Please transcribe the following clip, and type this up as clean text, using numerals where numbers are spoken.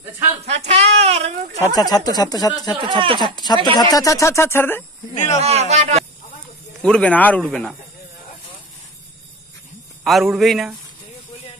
ছাড় ছাড় ছাড় ছাড় ছাড় ছাড় ছাড় ছাড় ছাড় ছাড় ছাড় ছাড় ছাড় ছাড় ছাড় দে। উড়বে না, আর উড়বে না, আর উড়বেই না।